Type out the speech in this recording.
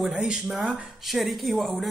والعيش مع شريكه وأولاده.